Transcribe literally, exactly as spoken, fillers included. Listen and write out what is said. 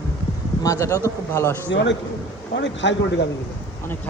মাজাটাও তো খুব ভালো আসছে। অনেক অনেক হাই কোয়ালিটি গাভিগুলো। অনেক।